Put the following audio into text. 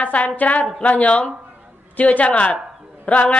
សែនច្រើនណាញោម ជឿចឹងអត់? រាល់ថ្ងៃ។